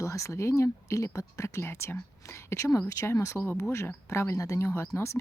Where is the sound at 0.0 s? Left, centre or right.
Left.